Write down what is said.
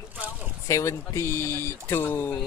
72.